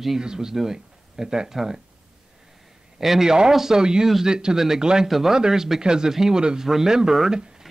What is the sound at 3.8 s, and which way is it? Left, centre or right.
Speech, right.